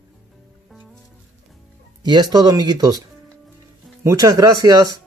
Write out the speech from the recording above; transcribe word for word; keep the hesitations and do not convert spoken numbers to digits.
Y es todo, amiguitos. Muchas gracias.